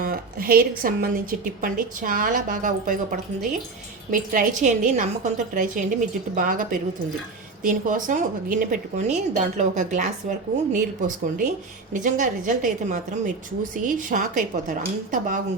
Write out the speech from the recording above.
హెయిర్కి సంబంధించి టిప్ అండి, చాలా బాగా ఉపయోగపడుతుంది. మీరు ట్రై చేయండి, నమ్మకంతో ట్రై చేయండి, మీ జుట్టు బాగా పెరుగుతుంది. దీనికోసం ఒక గిన్నె పెట్టుకొని దాంట్లో ఒక గ్లాస్ వరకు నీళ్ళు పోసుకోండి. నిజంగా రిజల్ట్ అయితే మాత్రం మీరు చూసి షాక్ అయిపోతారు, అంత బాగుంటుంది.